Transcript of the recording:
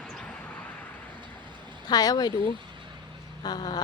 ถ่ายเอาไว้ดู